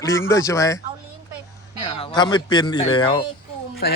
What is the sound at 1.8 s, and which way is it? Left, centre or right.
A man's voice, centre.